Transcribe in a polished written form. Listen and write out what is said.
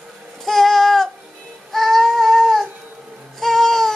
Help! Ah! Help!